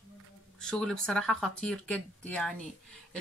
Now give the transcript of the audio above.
شغل بصراحة خطير جد يعني.